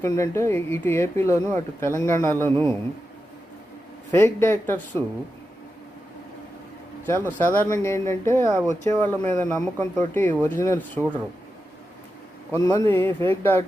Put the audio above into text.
ఏంటంటే ఇటు ఏపీలోను అటు తెలంగాణలోను ఫేక్ డాక్టర్స్ చాలా సాధారణంగా ఏంటంటే ఆ వచ్చే వాళ్ళ మీద నమ్మకంతో ఒరిజినల్ చూడరు. కొంతమంది ఫేక్.